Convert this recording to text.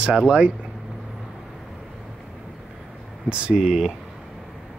Satellite. Let's see.